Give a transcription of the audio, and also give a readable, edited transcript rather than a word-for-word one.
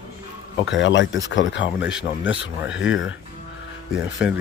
Okay, I like this color combination on this one right here. The Infinity.